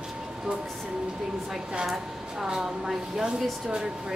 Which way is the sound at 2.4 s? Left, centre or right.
Centre.